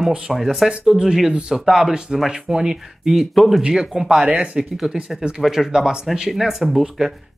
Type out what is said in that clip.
Promoções. Acesse todos os dias do seu tablet, seu smartphone e todo dia comparece aqui que eu tenho certeza que vai te ajudar bastante nessa busca.